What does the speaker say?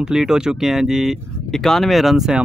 Complete हो चुके हैं जी, 91 रन से।